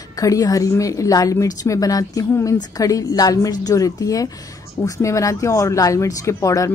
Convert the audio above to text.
खड़ी हरी में लाल मिर्च में बनाती हूँ, मीन्स खड़ी लाल मिर्च जो रहती है उसमें बनाती हूँ और लाल मिर्च के पाउडर।